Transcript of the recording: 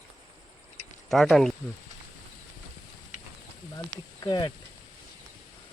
ताट आणलं. लाल तिखट.